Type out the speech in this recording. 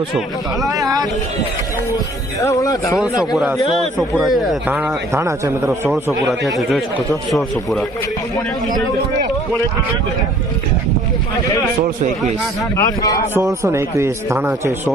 1600 પૂરા, 1600 પૂરા થયા છે. ધાણા છે મિત્રો, 1600 પૂરા થયા છે. જોઈ શકો છો, 1600 પૂરા. 1621, 1621 ધાણા છે.